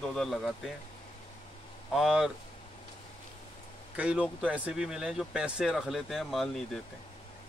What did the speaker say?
उधर लगाते हैं। और कई लोग तो ऐसे भी मिले हैं जो पैसे रख लेते हैं, माल नहीं देते।